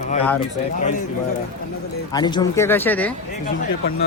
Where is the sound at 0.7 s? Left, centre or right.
Left.